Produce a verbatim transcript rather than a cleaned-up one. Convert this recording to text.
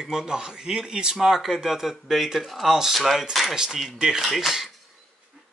Ik moet nog hier iets maken dat het beter aansluit als die dicht is.